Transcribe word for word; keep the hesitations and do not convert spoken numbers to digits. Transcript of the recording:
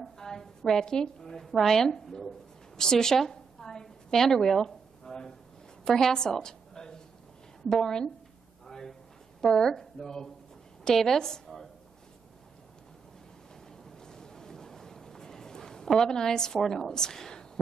Aye. Radke. Ryan. No. Susha. Aye. Vanderweel. Aye. Verhasselt. Boren. Aye. Berg. No. Davis. Aye. eleven ayes, four noes.